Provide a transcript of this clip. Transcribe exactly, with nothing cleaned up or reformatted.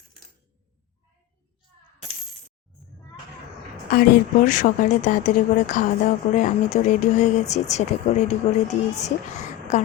আর এরপর সকালে তাড়াতাড়ি করে খাওয়া দাওয়া করে আমি তো রেডি হয়ে গেছি, ছেলেকেও রেডি করে দিয়েছি। কারণ।